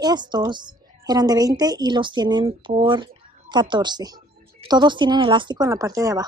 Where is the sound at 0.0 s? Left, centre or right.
Centre.